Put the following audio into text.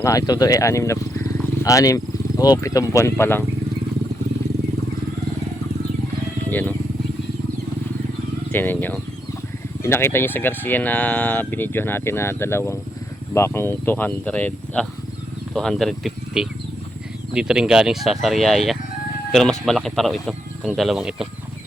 Nga ito daw ay 6 o 7 buwan pa lang. Yan o. Tingnan nyo. Pinakita niyo sa Garcia na binidyo natin na dalawang bakang 200, 250. Dito rin galing sa Sariaya. Pero mas malaki pa raw ito, itong dalawang ito.